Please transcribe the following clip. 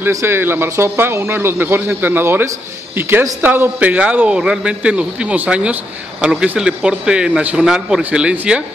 Es la Marsopa, uno de los mejores entrenadores y que ha estado pegado realmente en los últimos años a lo que es el deporte nacional por excelencia.